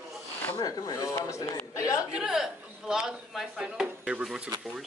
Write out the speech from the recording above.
Come here, come here. It's not Mr. Are y'all gonna vlog my final? Hey, we're going to the forest.